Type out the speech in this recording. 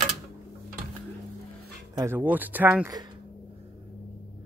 There's a water tank.